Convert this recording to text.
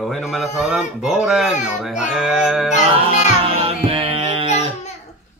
אלוהינו מלך העולם, בורא מאורי האש. אמן.